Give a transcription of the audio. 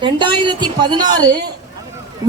2016.